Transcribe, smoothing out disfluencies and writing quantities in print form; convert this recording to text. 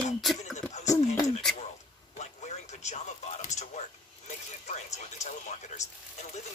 Even in the post-pandemic world, like wearing pajama bottoms to work, making friends with the telemarketers, and living.